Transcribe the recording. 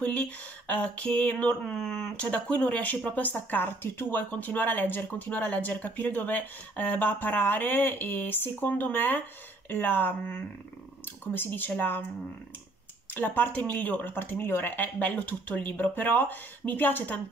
Quelli che non, cioè da cui non riesci proprio a staccarti, tu vuoi continuare a leggere, continuare a leggere, capire dove va a parare. E secondo me come si dice, la parte migliore è bello tutto il libro, però mi piace tantissimo.